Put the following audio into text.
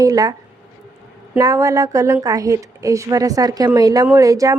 महिला नावाला कलंक आहेत. ऐश्वर्यासारख्या महिलांमुळे ज्या.